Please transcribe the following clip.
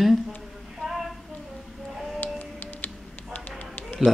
La.